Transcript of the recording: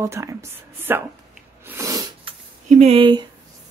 Times. So he may